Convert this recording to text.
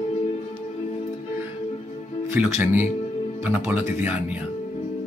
Φιλοξενεί πάνω απ' όλα τη διάνοια.